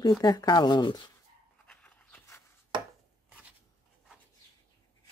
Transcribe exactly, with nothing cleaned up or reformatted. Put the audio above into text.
Intercalando.